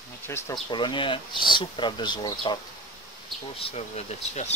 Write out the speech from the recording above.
Aici este o colonie supradezvoltată. O să vedeți. Ia.